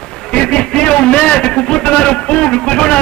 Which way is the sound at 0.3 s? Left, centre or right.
Left.